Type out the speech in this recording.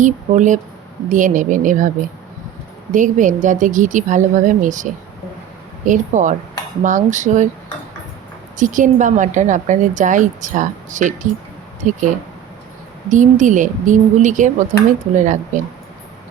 ঘি প্রলেপ দিয়ে নেবেন এভাবে, দেখবেন যাতে ঘিটি ভালোভাবে মেশে। এরপর মাংসের চিকেন বা মাটন আপনাদের যা ইচ্ছা সেটি থেকে ডিম দিলে ডিমগুলিকে প্রথমে তুলে রাখবেন।